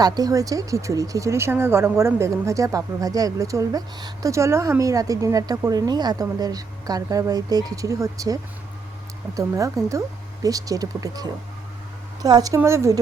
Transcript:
রাতে হয়েছে খিচুড়ি, খিচুড়ির সঙ্গে গরম গরম বেগুন ভাজা, পাঁপড় ভাজা এগুলো চলবে। তো চলো আমি রাতের ডিনারটা করে নিই। আর তোমাদের কার কার বাড়িতে খিচুড়ি হচ্ছে তোমরাও কিন্তু বেশ চেটে পুটে খেও। তো আজকের মতো ভিডিও।